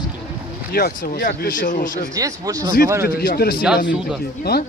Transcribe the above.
Як це у вас більше русский? Здесь больше Звідки ти такий? Ти Я отсюда. росіянин такий? А?